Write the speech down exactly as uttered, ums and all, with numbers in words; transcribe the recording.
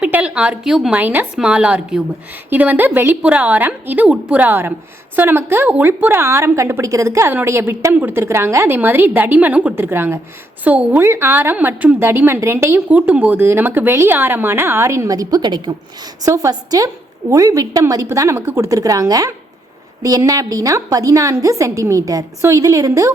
Capital R cube minus small r cube. இது வந்து வெளிப்புற ஆரம், இது உட்புற ஆரம். ஸோ நமக்கு உள்புற ஆரம் கண்டுபிடிக்கிறதுக்கு அதனுடைய விட்டம் கொடுத்துருக்குறாங்க, அதே மாதிரி தடிமனும் கொடுத்துருக்குறாங்க. ஸோ உள் ஆரம் மற்றும் தடிமன் ரெண்டையும் கூட்டும்போது நமக்கு வெளி ஆரமான ஆரின் மதிப்பு கிடைக்கும். ஸோ ஃபஸ்ட்டு உள் விட்டம் மதிப்பு தான் நமக்கு கொடுத்துருக்குறாங்க. இது என்ன அப்படின்னா பதினான்கு சென்டிமீட்டர். ஸோ இதிலிருந்து